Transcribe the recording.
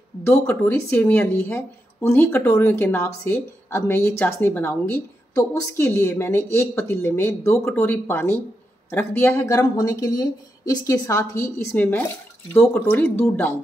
2 कटोरी सेवियां ली है, उन्हीं कटोरियों के नाप से अब मैं ये चाशनी बनाऊंगी। तो उसके लिए मैंने एक पतीले में 2 कटोरी पानी रख दिया है गर्म होने के लिए। इसके साथ ही इसमें मैं 2 कटोरी दूध डाल।